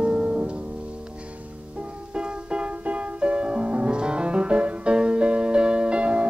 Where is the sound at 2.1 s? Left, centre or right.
Centre.